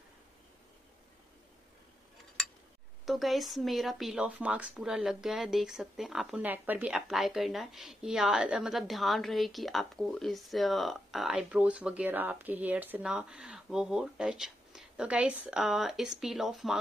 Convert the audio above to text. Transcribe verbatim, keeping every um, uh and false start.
तो गाइस मेरा पील of mask पूरा लग गया है, देख सकते हैं। आपको नेक पर भी अप्लाई करना है, या मतलब ध्यान रहे कि आपको इस आईब्रोज वगैरह आपके हेयर से ना वो हो टच। तो गाइस इस पील ऑफ मास्क।